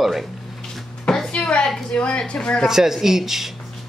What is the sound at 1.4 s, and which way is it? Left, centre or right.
A woman's voice, left.